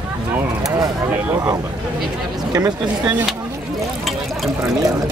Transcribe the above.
No, no, no. ¿Qué mes es este año? Tempranillo.